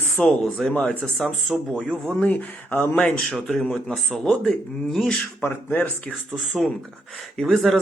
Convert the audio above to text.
Соло займаються сам собою, вони менше отримують насолоди, ніж в партнерських стосунках. І ви зараз.